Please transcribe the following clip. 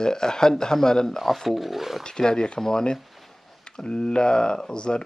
هەمانن عەفو تکراریەکەمەوانێ لە.